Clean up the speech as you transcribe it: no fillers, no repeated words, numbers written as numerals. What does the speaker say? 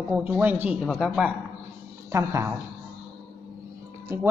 Cô chú anh chị và các bạn tham khảo.